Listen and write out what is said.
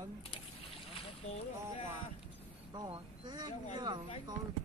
To quá. To. Thế anh bảo to.